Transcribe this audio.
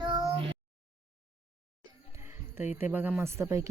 तर इथे बघा मस्तपैकी.